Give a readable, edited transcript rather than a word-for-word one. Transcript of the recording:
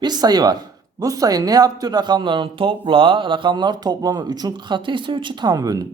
Bir sayı var. Bu sayı ne yaptı? Rakamların rakamlar toplamı 3'ün katı ise 3'ü tam bölünür.